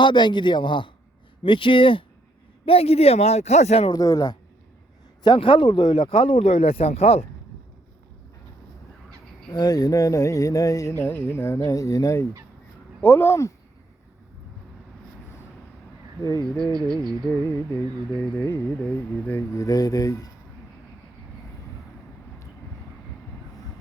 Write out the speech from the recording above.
Ha ben gidiyorum ha. Miki. Ben gidiyorum ha. Kal sen orada öyle. Sen kal orada öyle. Kal orada öyle sen kal. Ey ne ne ne ne ne ne ne. Oğlum. Dey dey dey dey dey dey dey dey dey dey dey.